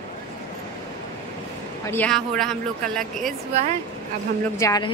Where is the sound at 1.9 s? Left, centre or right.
Centre.